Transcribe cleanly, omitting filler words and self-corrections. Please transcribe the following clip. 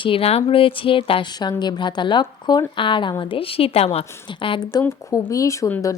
রাম রয়েছে, তার সঙ্গে ভ্রাতা লক্ষ্মণ আর আমাদের সীতামা। একদম খুবই সুন্দর।